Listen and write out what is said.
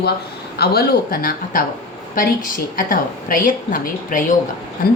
ಅವಲೋಕನ ಅಥವಾ ಪರೀಕ್ಷೆ ಅಥವಾ ಪ್ರಯತ್ನವೇ ಪ್ರಯೋಗ.